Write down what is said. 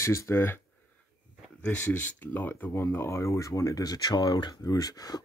This is like the one that I always wanted as a child. There was